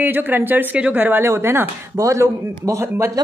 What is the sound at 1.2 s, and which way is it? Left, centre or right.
Speech, right.